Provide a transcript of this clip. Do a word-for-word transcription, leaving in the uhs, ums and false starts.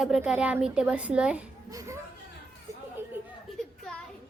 प्रकारे आम्ही इथे बसलोय.